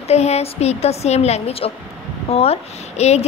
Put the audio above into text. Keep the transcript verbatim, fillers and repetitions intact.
हैं, speak the same language और एक।